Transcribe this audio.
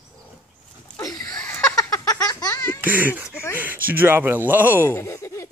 She's dropping it low.